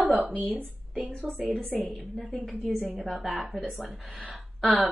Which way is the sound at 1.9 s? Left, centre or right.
Right.